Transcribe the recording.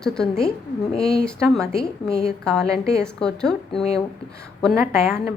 నచ్చుతుంది, మీ ఇష్టం అది, మీరు కావాలంటే వేసుకోవచ్చు, మీ ఉన్న టయాన్ని.